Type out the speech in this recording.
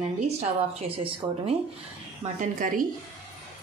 అండి, stove off చేసేసుకోవడమే. Mutton curry.